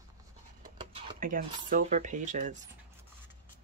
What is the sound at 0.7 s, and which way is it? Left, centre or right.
Speech, centre.